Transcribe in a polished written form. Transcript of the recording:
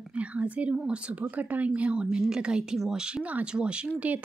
मैं हाजिर हूँ और सुबह का टाइम है और मैंने लगाई थी वॉशिंग। आज वॉशिंग डे।